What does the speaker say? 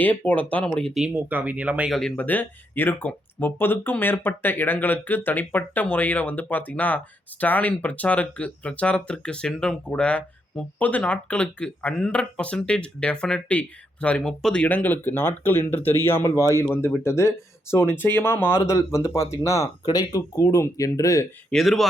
போலத்தான் நம்முடைய திமுகவின் நிலைமைகள் என்பது இருக்கும். 30க்கும் மேற்பட்ட இடங்களுக்கு தனிப்பட்ட முறையில் வந்து பார்த்தீங்கன்னா ஸ்டாலின் பிரச்சாரத்திற்கு சென்றும் கூட 30 நாட்களுக்கு 100% டெஃபினெட்லி, சாரி, 30 இடங்களுக்கு, நாட்கள் என்று தெரியாமல் வாயில் வந்துவிட்டது. ஸோ நிச்சயமாக மாறுதல் வந்து பார்த்தீங்கன்னா கிடைக்கக்கூடும் என்று எதிர்பார்க்க.